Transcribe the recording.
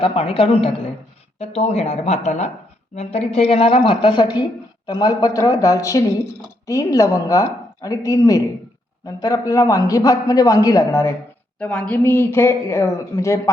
पाणी काढून टाकलं आहे, तर तो घेणार भाताला. नंतर इथे घेणारा भातासाठी तमालपत्र, दालचिनी, 3 लवंगा आणि 3 मिरे. नंतर आपल्याला वांगी भातमध्ये वांगी लागणार आहेत, तर वांगी मी इथे म्हणजे.